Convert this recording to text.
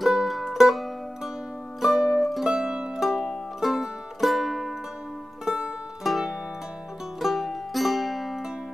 (no speech)